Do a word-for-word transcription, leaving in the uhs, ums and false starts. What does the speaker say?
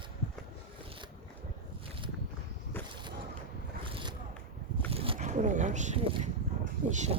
Buralar hep inşaat.